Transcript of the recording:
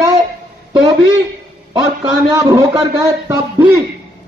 गए तो भी और कामयाब होकर गए तब भी।